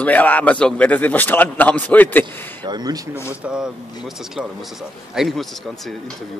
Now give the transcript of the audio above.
Man ja auch mal sagen, wer das nicht verstanden haben sollte. Ja, in München, da muss das klar, eigentlich muss das ganze Interview.